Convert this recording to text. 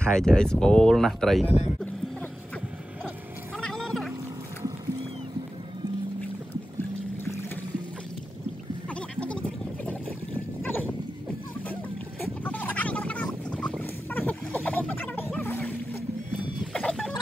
ហែកអីស្បូលណាស់ត្រី។